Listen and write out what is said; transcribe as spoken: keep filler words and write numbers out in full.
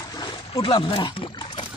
উঠলাম।